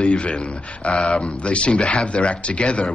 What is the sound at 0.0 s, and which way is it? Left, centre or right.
Speech, left.